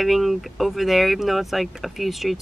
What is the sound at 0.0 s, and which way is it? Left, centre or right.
Speech, centre.